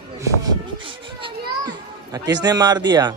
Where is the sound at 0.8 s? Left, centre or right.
Centre.